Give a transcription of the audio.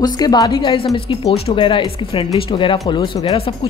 उसके बाद ही गाइस हम इसकी पोस्ट वगैरह, इसकी फ्रेंड लिस्ट वगैरह, फॉलोअर्स वगैरह सब कुछ।